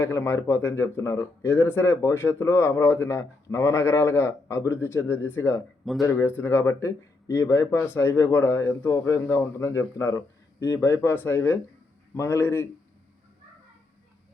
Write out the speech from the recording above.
మారిపోతాయని చెప్తున్నారు. ఏదైనా సరే భవిష్యత్తులో అమరావతి నవనగరాలుగా అభివృద్ధి చెందే దిశగా ముందడుగు వేస్తుంది కాబట్టి ఈ బైపాస్ హైవే కూడా ఎంతో ఉపయోగంగా ఉంటుందని చెప్తున్నారు. ఈ బైపాస్ హైవే మంగళగిరి.